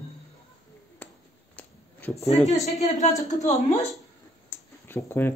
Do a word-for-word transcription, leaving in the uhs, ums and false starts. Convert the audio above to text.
Çok koyu. Sizinkinin şekeri birazcık kıt olmuş. Çok koyu.